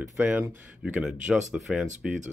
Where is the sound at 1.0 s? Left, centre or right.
Centre.